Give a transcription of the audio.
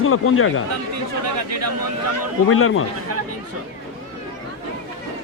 কোন জায়গা? কুমিল্লার মাছ।